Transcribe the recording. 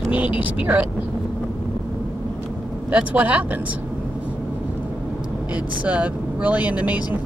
Community spirit, that's what happens. It's really an amazing